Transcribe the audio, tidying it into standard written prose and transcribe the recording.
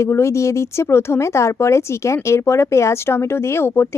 এগুলোই দিয়ে দিচ্ছে প্রথমে, তারপরে চিকেন, এরপরে পেঁয়াজ টমেটো দিয়ে উপর থেকে।